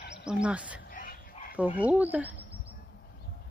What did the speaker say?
У нас погода.